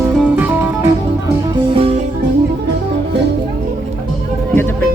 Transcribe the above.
ก็จะเป็น